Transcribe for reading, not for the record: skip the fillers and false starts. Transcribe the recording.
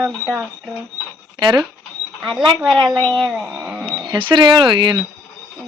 Doctor. ಯಾರು? ಅರ್ಲಕ್ ಬರಲ್ಲ ಏನು. ಹೆಸರು ಹೇಳು ಏನು.